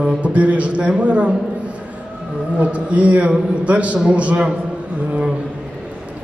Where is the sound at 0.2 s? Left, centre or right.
Right.